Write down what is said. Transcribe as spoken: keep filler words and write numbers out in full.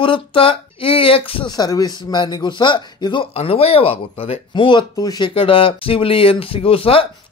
ನಿವೃತ್ತ E X service ಮ್ಯಾನಿಗೂ ಸಹ ಇದು ಅನ್ವಯವಾಗುತ್ತದೆ. ಮೂವತ್ತು ಶೇಕಡ ಸಿವಿಲಿಯನ್ಸ್ಗೂ ಸಹ.